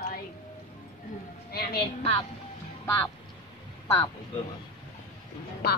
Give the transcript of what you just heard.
Nè, bọc bọc bọc. Cơm hả? Bọc.